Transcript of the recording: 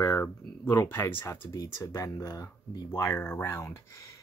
Where little pegs have to be to bend the wire around.